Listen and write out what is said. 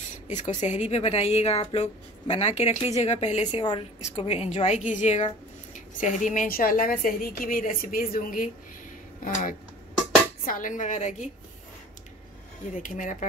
इसको सहरी पे बनाइएगा, आप लोग बना के रख लीजिएगा पहले से और इसको भी एंजॉय कीजिएगा सहरी में। इंशाअल्लाह मैं सहरी की भी रेसिपीज़ दूंगी सालन वगैरह की। ये देखिए मेरा।